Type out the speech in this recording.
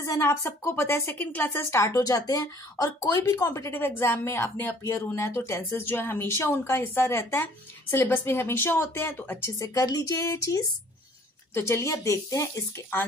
है ना, आप सबको पता है सेकंड क्लास से स्टार्ट हो जाते हैं और कोई भी कॉम्पिटेटिव एग्जाम में आपने अपीयर होना है तो टेंसेस जो है हमेशा उनका हिस्सा रहता है, सिलेबस में हमेशा होते हैं, तो अच्छे से कर लीजिए ये चीज। तो चलिए अब देखते हैं इसके।